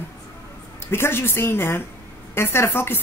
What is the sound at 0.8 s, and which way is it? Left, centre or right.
A woman's voice, left.